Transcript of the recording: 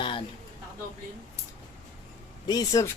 Nakadoble yun. Please subscribe.